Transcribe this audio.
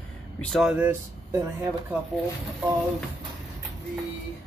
We saw this, and I have a couple of the